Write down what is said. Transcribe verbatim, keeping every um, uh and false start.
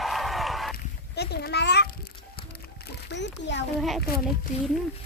เจ๊ถึงมาแล้ว ปื้อเดียว เออให้ตัวเล็กกิน